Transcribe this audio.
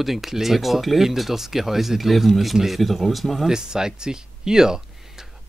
Den Kleber hinter das Gehäuse Kleber müssen wir jetzt wieder rausmachen. Das zeigt sich hier.